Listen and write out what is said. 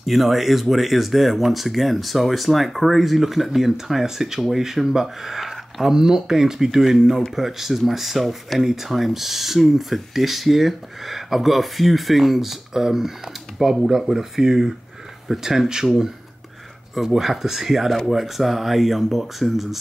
You know, it is what it is there once again. So it's like crazy looking at the entire situation, but I'm not going to be doing no purchases myself anytime soon for this year. I've got a few things bubbled up with a few potential. We'll have to see how that works out, i.e. unboxings and